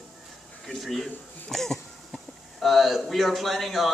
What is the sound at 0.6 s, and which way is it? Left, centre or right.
Speech, centre.